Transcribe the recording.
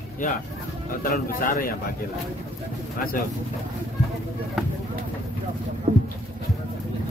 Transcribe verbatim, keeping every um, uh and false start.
Ya, kalau terlalu besar ya bagilah. Masuk.